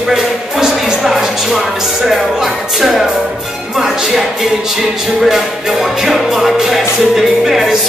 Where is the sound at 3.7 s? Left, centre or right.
Centre.